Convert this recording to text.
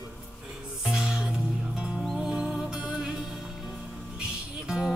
산국은 피고.